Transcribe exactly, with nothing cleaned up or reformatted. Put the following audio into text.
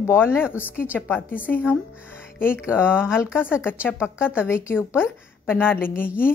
Ball है उसकी चपाती से हम एक हल्का सा कच्चा पक्का तवे के ऊपर बना लेंगे। ये।